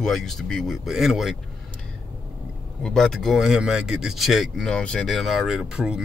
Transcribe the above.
Who I used to be with. But anyway, we're about to go in here, man, get this check. You know what I'm saying? They done already approved.